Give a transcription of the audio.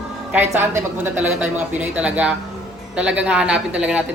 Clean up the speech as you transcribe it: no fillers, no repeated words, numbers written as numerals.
Kahit saan tayo magpunta talaga tayo mga Pinoy talaga, talagang hahanapin talaga natin.